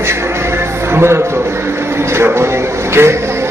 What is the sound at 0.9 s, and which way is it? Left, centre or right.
Speech, right.